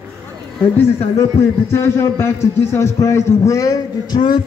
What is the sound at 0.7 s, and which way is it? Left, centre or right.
A man's voice, left.